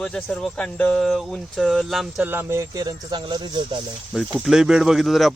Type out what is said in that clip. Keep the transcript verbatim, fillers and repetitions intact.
सर्व कांड उंच, लांबच्या लांब, हे केरनचा चांगला रिझल्ट आलाय. म्हणजे कुठलंही बेड बघितलं तरी.